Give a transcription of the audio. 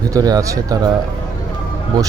ভিতরে আছে তারা।